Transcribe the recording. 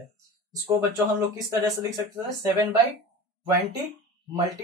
इसको बच्चों हम लोग किस तरह से लिख सकते हैं, 7/20 मल्टी।